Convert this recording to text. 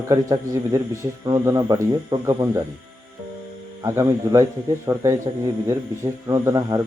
সরকারি চাকরিজীবীদের বিশেষ প্রণোদনা বাড়িয়ে প্রজ্ঞাপন জারি। আগামী জুলাই থেকে সরকারি চাকরিজীবীদের বিশেষ প্রণোদনা হার।